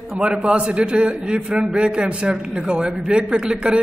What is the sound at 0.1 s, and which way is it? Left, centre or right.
A man's voice, centre.